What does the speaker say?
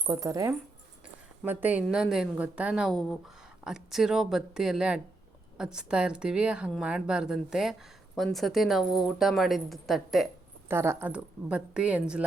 ಹಚ್ಕೋತಾರೆ. ಮತ್ತು ಇನ್ನೊಂದೇನು ಗೊತ್ತಾ, ನಾವು ಹಚ್ಚಿರೋ ಬತ್ತಿಯಲ್ಲೇ ಹಚ್ತಾ ಇರ್ತೀವಿ, ಹಂಗೆ ಮಾಡಬಾರ್ದಂತೆ. ಒಂದು ಸತಿ ನಾವು ಊಟ ಮಾಡಿದ ತಟ್ಟೆ ಥರ ಅದು ಬತ್ತಿ ಎಂಜಲು.